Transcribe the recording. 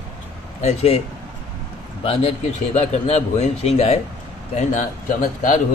ऐसे बानर की सेवा करना। भुवन सिंह आए, कहना चमत्कार हो।